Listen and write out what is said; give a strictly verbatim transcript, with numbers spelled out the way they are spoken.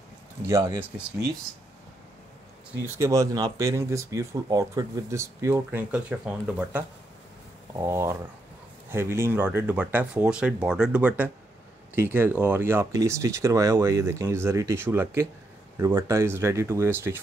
ये आगे इसके स्लीव्स। स्लीव्स के बाद जनाब, pairing this beautiful outfit with this pure crinkle chiffon दुपट्टा और हेवीली एम्ब्रॉयडर्ड दुपट्टा है, four side border दुपट्टा है, ठीक है। और ये आपके लिए स्टिच करवाया हुआ है, ये देखें, ये जरी टिश्यू लग के dupatta is ready to wear stitch।